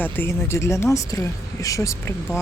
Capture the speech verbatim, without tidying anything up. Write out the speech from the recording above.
Іноді для настрою і щось придбати.